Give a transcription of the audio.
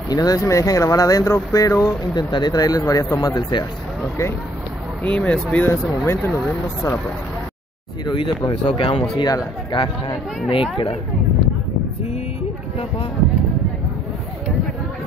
Y no sé si me dejan grabar adentro, pero intentaré traerles varias tomas del Sears, ¿ok? Y me despido en este momento y nos vemos hasta la próxima. Sí, oído el profesor que vamos a ir a la caja negra. Sí, qué capaz.